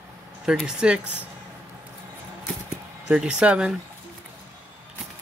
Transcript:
36, 37.